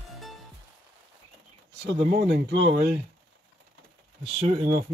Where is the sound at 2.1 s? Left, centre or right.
Right.